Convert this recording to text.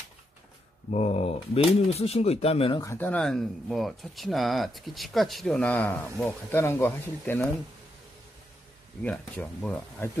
뭐 메인으로 쓰신 거 있다면은 간단한 뭐 처치나 특히 치과 치료나 뭐 간단한 거 하실 때는 이게 낫죠. 뭐 아직도.